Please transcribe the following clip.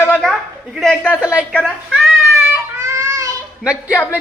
बघा इकडे एकदा असं लाईक करा नक्की आपल्या.